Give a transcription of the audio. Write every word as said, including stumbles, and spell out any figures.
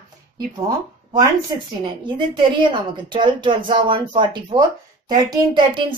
இப்போ one sixty nine இது தெரியும் நமக்கு. Twelve twelves are one forty four, thirteen thirteen.